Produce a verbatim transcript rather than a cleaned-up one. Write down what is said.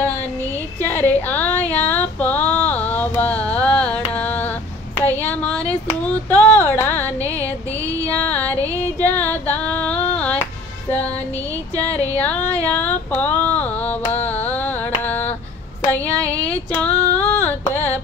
शनिचर आया पवना। सैया मारे सुतोड़ा ने दिया रे जगाए, शनिचर आया पवना। सैया ए चौक।